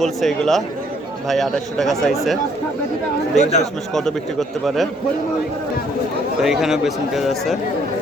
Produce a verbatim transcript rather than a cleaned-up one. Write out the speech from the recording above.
বলছে এগুলা ভাই আঠাশশো টাকা চাইছে, দেখি শেষমেশ কত বিক্রি করতে পারে। তো এইখানেও বেসন পেঁয়াজ আছে।